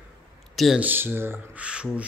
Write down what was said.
电池输。